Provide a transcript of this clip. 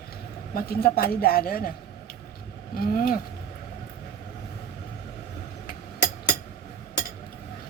มากินกับปลาลิดาเด้อเนี่ย